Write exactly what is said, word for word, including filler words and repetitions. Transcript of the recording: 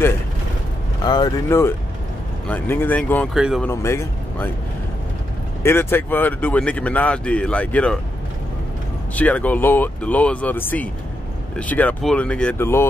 That. I already knew it. Like, niggas ain't going crazy over no Megan. Like, it'll take for her to do what Nicki Minaj did. Like, get her. She gotta go lower, the lowest of the sea. She gotta pull a nigga at the lowest.